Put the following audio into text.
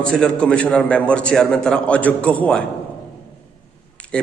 Councilor, commissioner, member, chairman tara ojoggo howai.